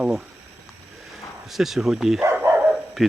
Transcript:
Все сьогодні.